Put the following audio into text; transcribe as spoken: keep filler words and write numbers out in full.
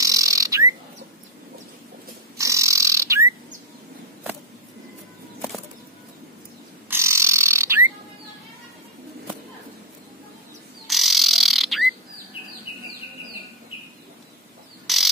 (no speech)